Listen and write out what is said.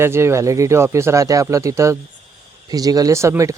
जे validity office राहते आपलं, तिथं फिजिकली सबमिट.